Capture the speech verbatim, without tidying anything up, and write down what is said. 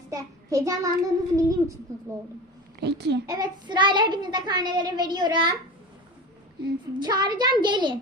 İşte heyecanlandığınızı bildiğim için hızlı oldum. Peki. Evet, sırayla hepinize karneleri veriyorum. Çağıracağım, gelin.